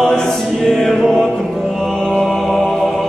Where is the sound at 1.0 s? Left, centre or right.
Centre.